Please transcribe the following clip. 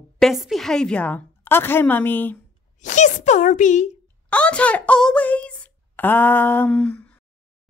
Best behavior. Okay, Mummy. Yes, Barbie. Aren't I always?